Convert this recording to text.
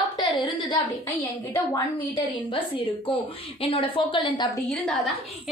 Dioptre இருந்தது அப்படின்னா என்கிட்ட 1 மீட்டர் இன்வர்ஸ் இருக்கும். என்னோட ஃபோக்கல் லென்த் அப்படி இருந்தால் தான்.